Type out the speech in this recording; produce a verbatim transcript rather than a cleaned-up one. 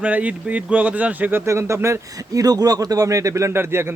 আপনারা ইট ইট গুঁড়া করতে চান, সেক্ষেত্রে কিন্তু আপনার ইটও গুঁড়া করতে পারবেন এটা ব্লেন্ডার দিয়ে।